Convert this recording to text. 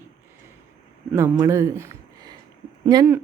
ഞാൻ.